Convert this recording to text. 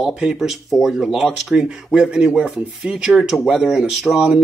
Wallpapers for your lock screen. We have anywhere from feature to weather and astronomy.